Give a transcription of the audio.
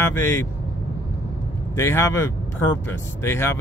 They have a purpose. They have